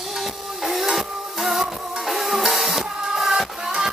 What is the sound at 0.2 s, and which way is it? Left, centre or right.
Music, centre.